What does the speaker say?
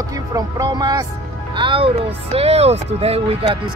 From Promas Auto Sales. Today we got this